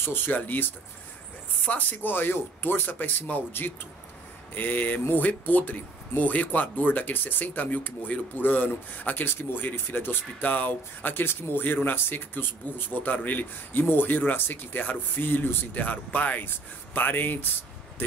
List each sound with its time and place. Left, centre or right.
0.0 s speech: left
10.4 s speech: left